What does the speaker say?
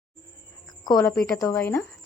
కోలపీటతో అయినా.